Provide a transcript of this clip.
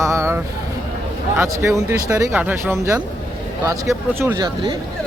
আর আজকে 29 তারিখ, 28 রমজান, তো আজকে প্রচুর যাত্রী।